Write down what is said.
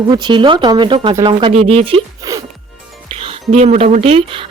ছিল টমেটো কাঁচা লঙ্কা দিয়ে দিয়েছি, দিয়ে মোটামুটি।